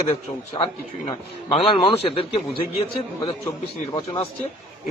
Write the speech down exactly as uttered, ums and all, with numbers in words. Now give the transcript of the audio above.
এদের চলছে, আর কিছুই নয়। বাংলার মানুষ এদেরকে বুঝে গিয়েছে। দু হাজার চব্বিশ নির্বাচন আসছে।